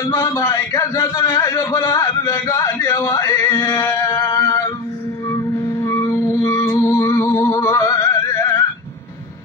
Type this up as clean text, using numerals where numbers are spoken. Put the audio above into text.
Mama kese dune ji xwe re bibe gaziyê wayê.